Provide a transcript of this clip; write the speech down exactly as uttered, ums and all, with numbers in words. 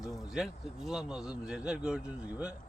Yer, kullanmadığımız yerler gördüğünüz gibi.